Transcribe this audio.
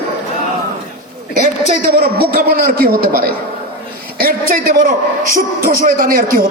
এর চাইতে বড় বোকাপনা আর কি হতে পারে? এর চাইতে বড় সূক্ষ্ম শয়তানি আর কি হতে